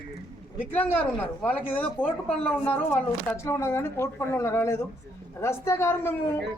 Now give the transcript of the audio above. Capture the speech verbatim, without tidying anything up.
విక్రమ్ గారు ఉన్నారు. వాళ్ళకి ఏదో కోర్టు పనిలో ఉన్నారు, వాళ్ళు టచ్లో ఉన్నారు కానీ కోర్టు పనిలో ఉన్నారు, రాలేదు. రస్తే గారు మేము.